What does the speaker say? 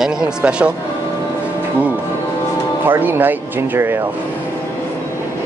Anything special? Ooh, Party Night Ginger Ale.